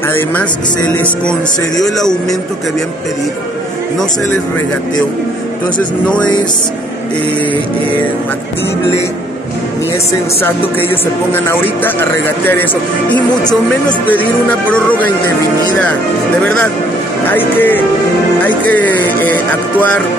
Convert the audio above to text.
Además, se les concedió el aumento que habían pedido, no se les regateó. Entonces no es factible ni es sensato que ellos se pongan ahorita a regatear eso, y mucho menos pedir una prórroga indefinida. De verdad, hay que actuar.